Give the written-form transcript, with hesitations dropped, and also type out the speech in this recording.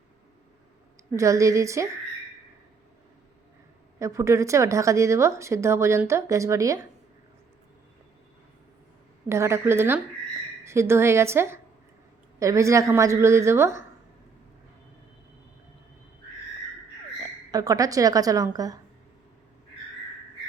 জল দিয়ে দিয়েছি, ফুটে উঠেছে। এবার ঢাকা দিয়ে দেবো সিদ্ধ হওয়া পর্যন্ত, গ্যাস বাড়িয়ে। ঢাকাটা খুলে দিলাম, সিদ্ধ হয়ে গেছে। এর ভেজে রাখা মাছগুলো দিয়ে দেবো আর কটা চেরা কাঁচা লঙ্কা।